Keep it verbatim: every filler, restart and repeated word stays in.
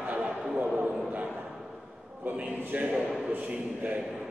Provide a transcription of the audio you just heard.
La tua volontà, come in cielo così in terra.